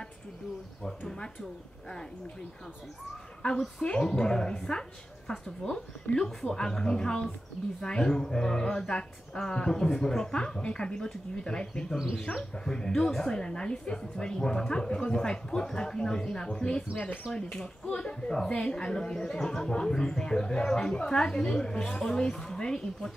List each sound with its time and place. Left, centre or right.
0.8 s a woman's voice: centre
3.8 s a woman's voice: centre
6.1 s speech: left
6.4 s a woman's voice: centre